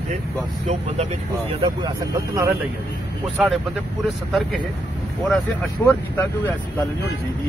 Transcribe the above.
बस। कि ओह् बंदा बिच घुसी जंदा, कोई ऐसा गलत नारा लाई जंदा। ओह् साढ़े बंदे पूरे सतर्क हे और असें अश्योर कीता कि कोई ऐसी गल्ल नहीं होनी चाहिदी।